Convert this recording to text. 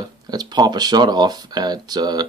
Let's pop a shot off at